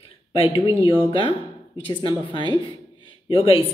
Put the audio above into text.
By doing yoga, which is number 5. Yoga is